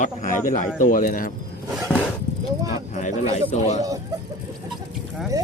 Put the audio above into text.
น็อตหายไปหลายตัวเลยนะครับ น็อตหายไปหลายตัว